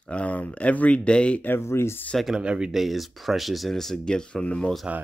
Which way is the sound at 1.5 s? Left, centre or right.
Left.